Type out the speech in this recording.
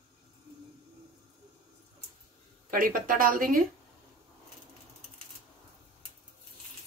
कड़ी पत्ता डाल देंगे।